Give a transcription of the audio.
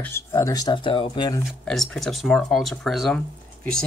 Other stuff to open. I just picked up some more Ultra Prism. If you see